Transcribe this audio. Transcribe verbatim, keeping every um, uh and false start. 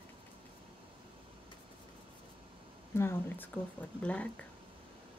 Now let's go for black.